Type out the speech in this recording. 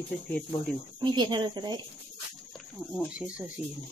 เผ็ดๆ บ่หลิว มีเผ็ดให้เลยก็ได้ โอ้ เสียสี